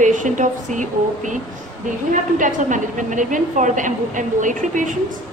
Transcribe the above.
Patient of COPD. We have two types of management. Management for the ambulatory patients.